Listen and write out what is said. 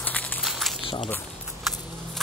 Sabbath.